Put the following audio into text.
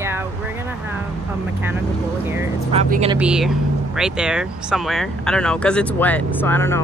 Yeah, we're gonna have a mechanical bull here. It's probably gonna be right there somewhere. I don't know, because it's wet, so I don't know.